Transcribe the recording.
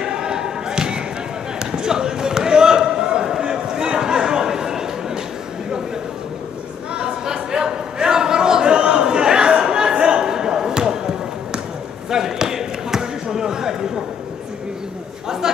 Сзади.